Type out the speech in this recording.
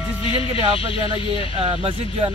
जिस विजन के बिहाफ पर जो है ना ये मस्जिद जो है।